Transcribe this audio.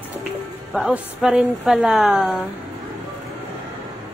Paos pa rin pala.